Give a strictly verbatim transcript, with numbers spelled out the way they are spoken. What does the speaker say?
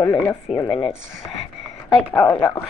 In a few minutes. Like, I don't know.